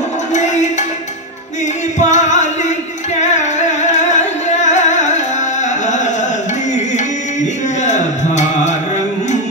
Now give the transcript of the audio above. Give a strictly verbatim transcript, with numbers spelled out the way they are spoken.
നീ പാലിക്ക നിജഭാരം.